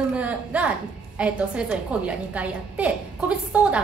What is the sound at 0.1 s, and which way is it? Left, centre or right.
A woman's voice, centre.